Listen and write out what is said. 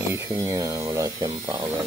Issue niya, wala siyang power.